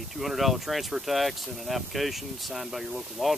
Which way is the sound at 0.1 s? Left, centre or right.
Centre.